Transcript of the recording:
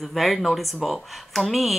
Very noticeable. For me,